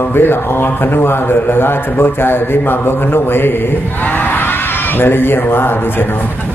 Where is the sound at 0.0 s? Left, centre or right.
Left.